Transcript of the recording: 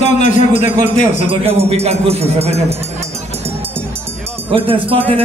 Doamna așa cu decolteu, să băgăm un pic arcușul, să vedem. Uite, spatele.